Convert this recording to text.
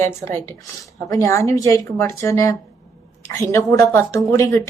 ക്യാൻസറായിട്ട്. അപ്പം ഞാൻ വിചാരിക്കും, പഠിച്ചോനെ, അതിന്റെ കൂടെ 10ഉം കൂടിയും കിട്ടി.